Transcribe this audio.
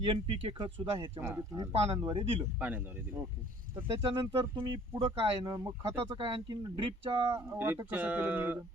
NPK खत सुद्धा ह्याच्यामध्ये तुम्ही आलं. पानांद्वारे दिलं. पाण्याद्वारे दिलं. ओके. तर त्याच्यानंतर तुम्ही पुढं काय ना मग खताचं काय आणखीन ड्रीपच्या वाटत कसं केलं नियोजन?